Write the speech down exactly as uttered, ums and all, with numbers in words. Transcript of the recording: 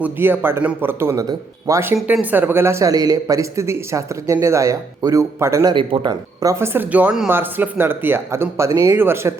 പുതിയ പഠനം പുറത്തുവന്നത്. വാഷിംഗ്ടൺ സർവകലാശാലയിലെ പരിസ്ഥിതി ശാസ്ത്രജ്ഞന്റേതായ ഒരു പഠന റിപ്പോർട്ടാണ്. പ്രൊഫസർ ജോൺ മാർസ്ലഫ് നടത്തിയ, അതും പതിനേഴ് വർഷത്തെ.